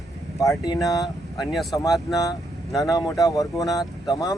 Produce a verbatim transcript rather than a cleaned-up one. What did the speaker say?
પાર્ટીના, અન્ય સમાજના, નાના મોટા વર્ગોના તમામ.